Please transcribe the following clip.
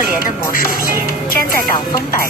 怜的魔术贴粘在挡风板。